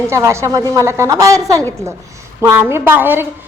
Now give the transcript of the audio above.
त्यांच्या भाषेमध्ये मला त्यांना बाहेर सांगितलं. मग आम्ही बाहेर.